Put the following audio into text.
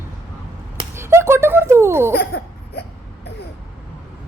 ఏ, కొట్టకూడదు.